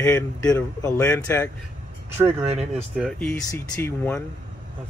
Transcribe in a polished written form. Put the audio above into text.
Ahead and did a Lantac trigger in it. It's the ECT1. I